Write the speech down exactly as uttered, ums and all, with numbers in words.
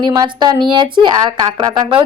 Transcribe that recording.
মাছটা নিয়েছি আর কাঁকড়া টাকড়াও।